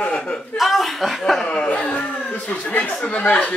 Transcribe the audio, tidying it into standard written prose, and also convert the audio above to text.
This was weeks in the making.